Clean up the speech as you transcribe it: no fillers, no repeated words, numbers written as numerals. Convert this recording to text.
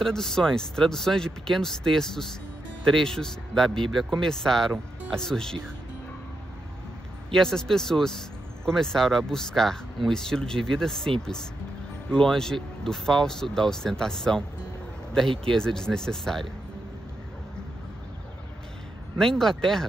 Traduções de pequenos textos, trechos da Bíblia começaram a surgir. E essas pessoas começaram a buscar um estilo de vida simples, longe do falso, da ostentação, da riqueza desnecessária. Na Inglaterra,